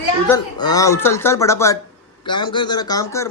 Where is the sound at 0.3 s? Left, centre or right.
Centre.